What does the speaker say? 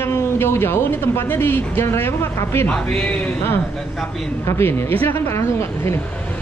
Yang jauh-jauh ini tempatnya di Jalan Raya apa Pak? Kapin. Kapin. Ah. Dan Kapin. Kapin ya. Ya silakan Pak, langsung Pak ke sini.